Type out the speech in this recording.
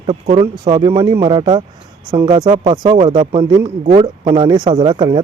वाटप करून स्वाभिमानी मराठा संघाचा पाचवा वर्धापन दिन गोडपणाने साजरा करण्यात.